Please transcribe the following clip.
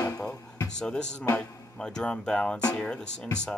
Tempo. So this is my drum balance here, this inside.